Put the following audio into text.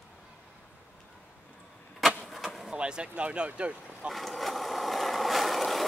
Oh, wait a sec. No, no, dude. Oh.